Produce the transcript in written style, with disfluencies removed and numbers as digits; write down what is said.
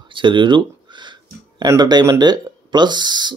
ചെറിയൊരു എന്റർടൈൻമെൻറ്റ് പ്ലസ്.